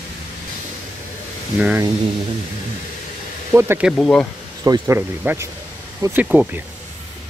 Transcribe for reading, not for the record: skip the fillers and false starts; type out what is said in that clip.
От таке було з тої сторони, бачите? Оце копія.